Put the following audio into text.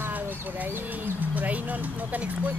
Por ahí no tan expuesto.